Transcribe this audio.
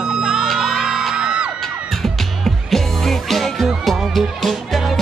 เห็นใครๆก็บอกว่าคนน่า